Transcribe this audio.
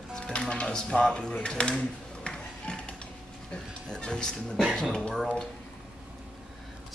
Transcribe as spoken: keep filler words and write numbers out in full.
It's been my most popular tune, at least in the digital world.